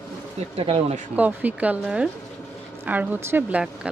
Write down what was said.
একটা কালার অনেক সুন্দর। কফি কালার আর হচ্ছে ব্ল্যাক।